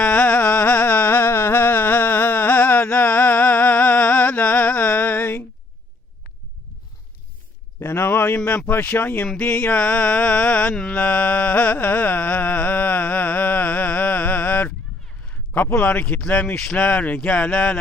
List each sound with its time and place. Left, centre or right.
0.0 s a sound: left
7.8 s a sound: left
8.4 s mantra: left
8.7 s speech: left
9.4 s mantra: left
10.9 s music: left
15.8 s mantra: left